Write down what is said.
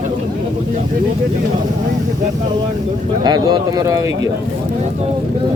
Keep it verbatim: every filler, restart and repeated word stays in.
હા, જો તમારો આવી ગયો.